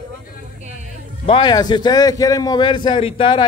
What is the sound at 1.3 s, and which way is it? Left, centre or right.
A man's voice, centre.